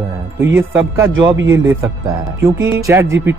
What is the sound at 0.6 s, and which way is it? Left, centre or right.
A man's voice, centre.